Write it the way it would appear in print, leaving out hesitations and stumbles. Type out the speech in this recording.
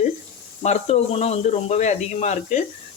மருத்துவ குணம் வந்து ரொம்பவே அதிகமாக இருக்குது.